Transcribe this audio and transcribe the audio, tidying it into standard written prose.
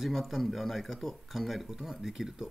まったのではないかと考えることができると。